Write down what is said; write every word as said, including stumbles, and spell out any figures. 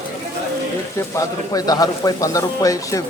एकशे पाच रुपये, दहा रुपये, पंधरा रुपये, एकशे.